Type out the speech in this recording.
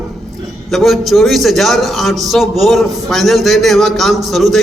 લગભગ 24,800 બોર ફાઇનલ થઈને એમાં કામ શરૂ થઈ.